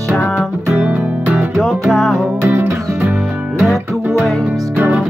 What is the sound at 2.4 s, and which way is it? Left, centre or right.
Music, right.